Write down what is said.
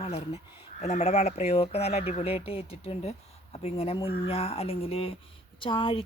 വളരണേ. അപ്പോൾ നമ്മുടെ വളപ്രയോഗമൊക്കെ നല്ല അടിപൊളിയായിട്ട് ഏറ്റിട്ടുണ്ട്. അപ്പോൾ ഇങ്ങനെ മുഞ്ഞ അല്ലെങ്കിൽ ചാഴി.